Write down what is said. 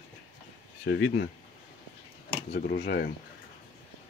Все видно. Загружаем.